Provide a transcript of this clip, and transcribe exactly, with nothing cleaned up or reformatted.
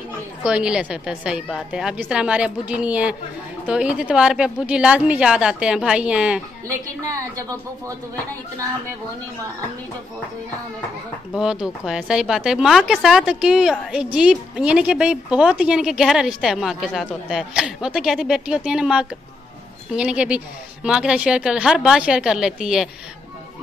कोई नहीं ले सकता, सही बात है। अब जिस तरह हमारे अब्बू जी नहीं हैं तो ईद इतवार पे अब्बू जी लाजमी याद आते हैं, भाई हैं। लेकिन ना जब अब्बू फौत हुए ना इतना हमें वो नहीं हुआ, अम्मी जब फौत हुई ना हमें बहुत बहुत दुख है, सही बात है। माँ के साथ कि जी यानी कि भाई बहुत यानी कि गहरा रिश्ता है माँ के साथ होता है। वो तो कहती बेटी होती है ना माँ, यानी कि अभी माँ के साथ शेयर कर, हर बात शेयर कर लेती है।